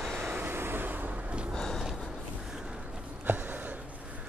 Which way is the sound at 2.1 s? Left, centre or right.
Centre.